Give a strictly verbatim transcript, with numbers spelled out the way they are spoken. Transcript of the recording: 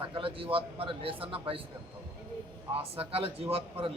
ಸಕಲ ಜೀವಾತ್ಮರ ಲೇಸನ್ನು ಬಯಸಿದಂಥವ್ರು. ಆ ಸಕಲ ಜೀವಾತ್ಮರ.